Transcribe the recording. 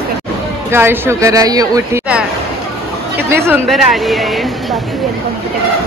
Guys शुक्र है ये उठी है, कितनी सुंदर आ रही है ये।